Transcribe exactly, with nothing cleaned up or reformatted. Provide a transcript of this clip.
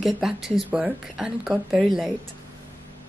Get back to his work, and it got very late.